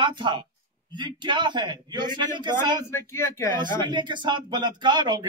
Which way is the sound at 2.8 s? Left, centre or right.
Centre.